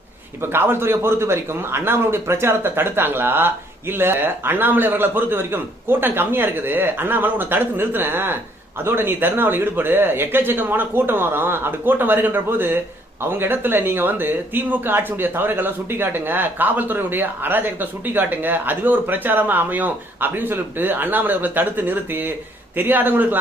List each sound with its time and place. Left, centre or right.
0.4 s speech: right